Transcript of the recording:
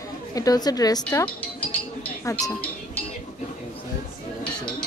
এটা হচ্ছে ড্রেসটা। আচ্ছা।